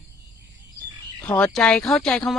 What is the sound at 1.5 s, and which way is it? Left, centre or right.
Speech, centre.